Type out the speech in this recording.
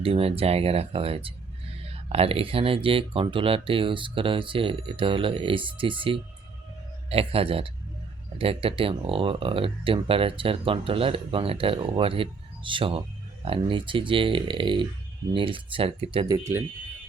ডিমের জায়গা রাখা হয়েছে। আর এখানে যে কন্ট্রোলারটা ইউজ করা হয়েছে এটা হলো HTC 1000। এটা একটা টেম্পারেচার কন্ট্রোলার এবং এটা ওভারহিট সহ। আর নিচে যে এই নীল সার্কিটটা দেখলেন,